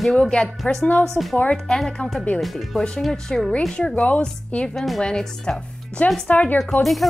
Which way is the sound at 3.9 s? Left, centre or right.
Left.